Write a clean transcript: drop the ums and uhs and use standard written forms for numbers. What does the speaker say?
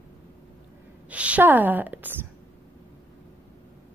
Shirt.